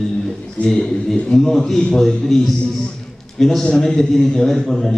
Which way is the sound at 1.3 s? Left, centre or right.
Centre.